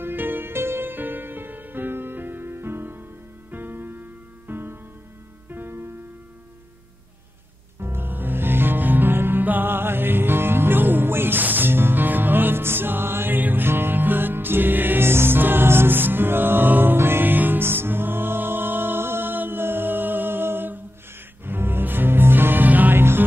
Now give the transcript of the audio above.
By and by, no waste of time, the distance growing smaller. Everything I